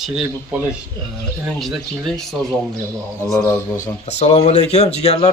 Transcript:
Sherik bo'lib qolish ilinjida keldik ustoz oldiga, Xudo xohlasa. Alloh rozi bo'lsin. Assalomu alaykum, jigarlar.